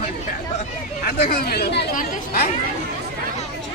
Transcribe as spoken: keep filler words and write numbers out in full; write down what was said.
అంతే కదా మేడం? ఆ?